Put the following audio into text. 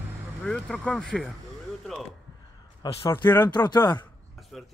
Dobro jutro, komšija. Dobro jutro. Asfaltiran trotoar.